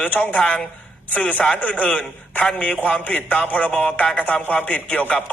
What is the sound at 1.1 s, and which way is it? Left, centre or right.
A man's voice, left.